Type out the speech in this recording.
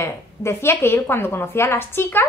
Decía que él cuando conocía a las chicas